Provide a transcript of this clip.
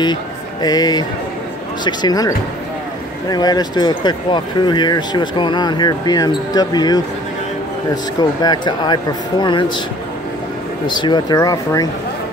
A1600. Anyway, let's do a quick walkthrough here, see what's going on here at BMW. Let's go back to iPerformance and see what they're offering.